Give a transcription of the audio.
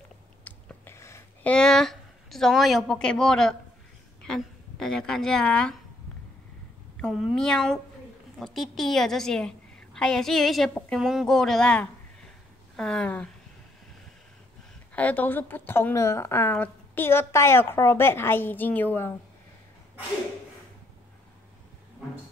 现在这种有 Pokeball 的，看大家看一下啊，有喵，我弟弟的这些，还也是有一些 Pokemon Go 的啦，啊，还有都是不同的啊。第二代的 Crobat 还已经有了。